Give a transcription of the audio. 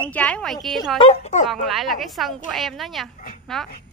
Trái ngoài kia thôi, còn lại là cái sân của em đó nha. Đó.